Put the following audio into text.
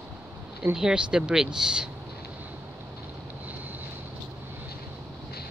And here's the bridge.